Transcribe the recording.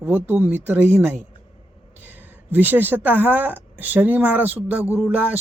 व तो मित्रही नाही. विशेषतः शनी महाराजसुद्धा गुरुला.